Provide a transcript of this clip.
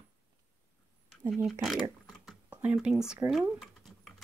Then you've got your clamping screw.